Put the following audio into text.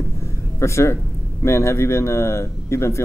For sure. Man, have you been feeling